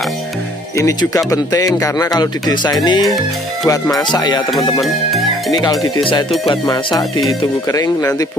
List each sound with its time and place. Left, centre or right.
0.7 s speech: centre
4.1 s music: centre
4.5 s speech: centre
5.5 s speech: centre
6.4 s music: centre
7.6 s speech: centre